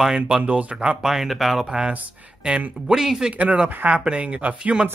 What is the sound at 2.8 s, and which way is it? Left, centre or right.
Speech, centre.